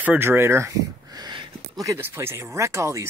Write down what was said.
Refrigerator. Look at this place. They wreck all these.